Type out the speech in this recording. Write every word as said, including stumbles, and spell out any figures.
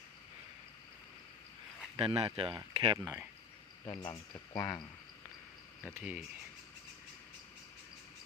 ด้านหน้าจะแคบหน่อย ด้านหลังจะกว้าง เนื้อที่